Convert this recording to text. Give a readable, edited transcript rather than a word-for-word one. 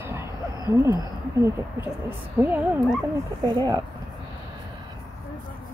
Oh no, I'm going to get rid of this. We're going to get rid out.